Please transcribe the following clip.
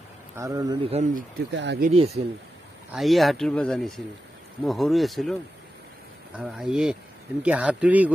আৰু নদীখন যিটো আগেদি আছিল, আইয়ে সাঁতুৰিব জানিছিল। মই সৰু আছিলোঁ আৰু আইয়ে এনেকৈ সাঁতুৰি।